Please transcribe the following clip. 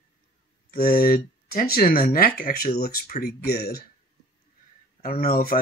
The tension in the neck actually looks pretty good. I don't know if I